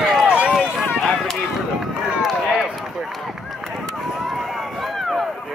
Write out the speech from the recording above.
Happening for the first day.